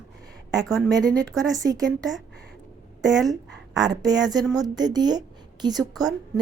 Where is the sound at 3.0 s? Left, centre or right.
Centre.